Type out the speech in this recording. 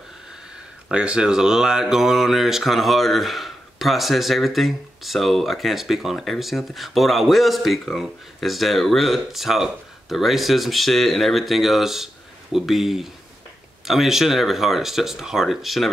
Like I said, there was a lot going on there. It's kind of hard to process everything, so I can't speak on every single thing. But what I will speak on is that real talk, the racism shit and everything else would be, I mean, it shouldn't ever hard. It's just hard. It shouldn't ever.